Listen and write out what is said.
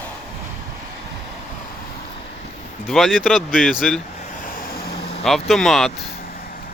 2 літра дизель. Автомат.